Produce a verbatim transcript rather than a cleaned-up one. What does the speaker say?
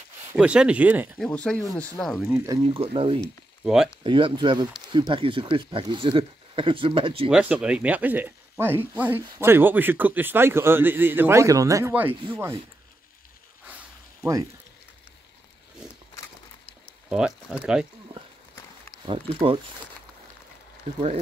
Well, it's energy, isn't it? Yeah, well, say you're in the snow and, you, and you've got no heat. Right. And you happen to have a few packets of crisp packets and, and some magic. Well, that's not going to eat me up, is it? Wait, wait, wait. Tell you what, we should cook the steak, uh, the, the, the bacon wait, on that. You wait, you wait. Wait. Right, okay. Right, just watch. Just wait.